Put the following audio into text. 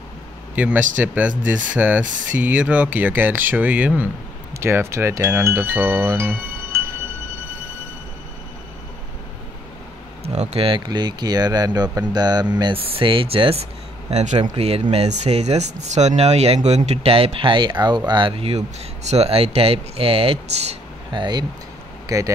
You must press this 0 key. Okay, I'll show you. Okay, after I turn on the phone. Okay, click here and open the messages, and from create messages. So now I'm going to type hi, how are you? So I type H, hi. Okay,